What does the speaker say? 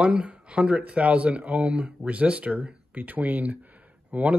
100,000 ohm resistor between one of